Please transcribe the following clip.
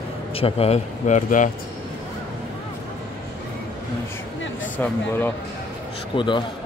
Csepel Verdát. És szemből a Skoda.